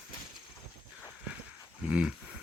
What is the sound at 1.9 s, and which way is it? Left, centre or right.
Dog, right.